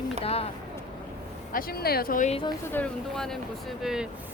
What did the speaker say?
입니다. 아쉽네요. 저희 선수들 운동하는 모습을.